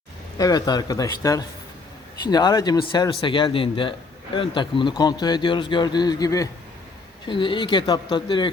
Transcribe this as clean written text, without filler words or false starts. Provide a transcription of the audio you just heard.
Evet arkadaşlar. Şimdi aracımız servise geldiğinde ön takımını kontrol ediyoruz gördüğünüz gibi. Şimdi ilk etapta direkt